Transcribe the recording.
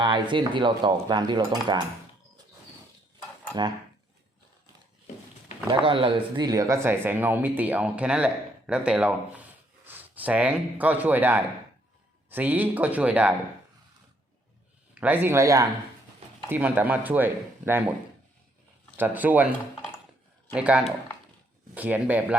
ายเส้นที่เราตอกตามที่เราต้องการ นะ แล้วก็เราที่เหลือก็ใส่แสงเงามิติเอาแค่นั้นแหละ แล้วแต่เรา แสงก็ช่วยได้ สีก็ช่วยได้ หลายสิ่งหลายอย่าง ที่มันสามารถช่วยได้หมด สัดส่วน ในการ เขียนแบบลาย